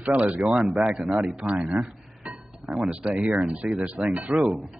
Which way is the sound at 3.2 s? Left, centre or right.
Right.